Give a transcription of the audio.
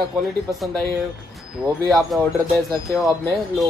Quality पसंद आई है वो भी आप ऑर्डर दे सकते हो। अब मैं लो।